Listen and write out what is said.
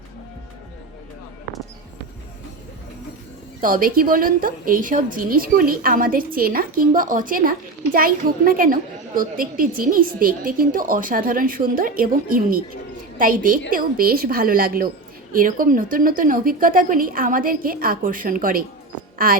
তবে কি বলুন তো, এইসব জিনিসগুলি আমাদের চেনা কিংবা অচেনা যাই হোক না কেন, প্রত্যেকটি জিনিস দেখতে কিন্তু অসাধারণ সুন্দর এবং ইউনিক, তাই দেখতেও বেশ ভালো লাগলো। এরকম নতুন নতুন অভিজ্ঞতাগুলি আমাদেরকে আকর্ষণ করে। আর